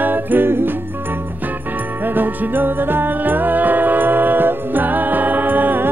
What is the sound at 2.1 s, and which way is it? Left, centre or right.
Music, right.